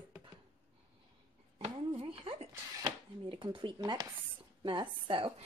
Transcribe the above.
And there you have it. I made a complete mess, so.